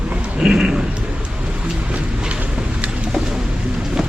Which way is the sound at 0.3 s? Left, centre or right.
Centre.